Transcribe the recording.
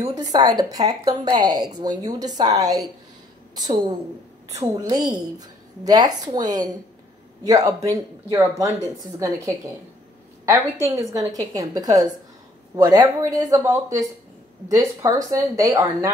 You decide to pack them bags, when you decide to leave, that's when your abundance is going to kick in. Everything is going to kick in, because whatever it is about this person, they are not.